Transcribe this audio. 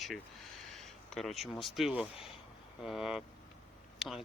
Чи, коротше, мастило.